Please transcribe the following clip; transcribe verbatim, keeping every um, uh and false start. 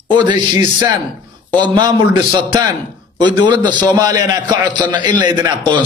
Ood heshiisaan, ood maamul dhisataan, oo dowladda Soomaaliyana ka codsano in laydin aqoon.